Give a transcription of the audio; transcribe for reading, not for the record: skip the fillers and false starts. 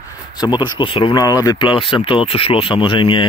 Jsem ho trošku srovnal, vyplel jsem to, co šlo samozřejmě.